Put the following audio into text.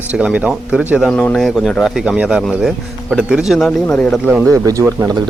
கிளம்பிட்டோம். திருச்சி தாண்டோடனே கொஞ்சம் டிராஃபிக் கம்மியாக தான் இருந்தது. பட் திருச்சி தாண்டியும் நிறைய இடத்துல வந்து பிரிட்ஜ் ஒர்க் நடந்துக்கிட்டு.